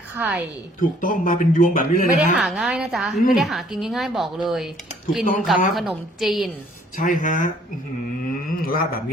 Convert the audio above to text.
ไข่ ถูกต้องมาเป็นยวงแบบนี้เลยนะ ไม่ได้หาง่ายนะจ๊ะ ไม่ได้หากินง่ายๆบอกเลย ถูกต้อง กินกับ ครับ ขนมจีน ใช่ฮะอื้อหือราดแบบนี้